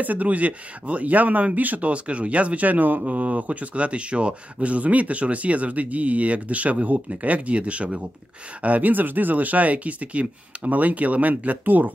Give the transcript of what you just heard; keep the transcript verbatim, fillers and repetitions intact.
Друзі, я вам більше того скажу. Я, звичайно, хочу сказати, що ви ж розумієте, що Росія завжди діє як дешевий гопник. А як діє дешевий гопник? Він завжди залишає якийсь такий маленький елемент для торгу.